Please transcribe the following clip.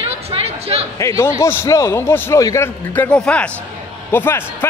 Try to jump. Hey, don't go slow. Don't go slow. You gotta go fast. Go fast. Fast.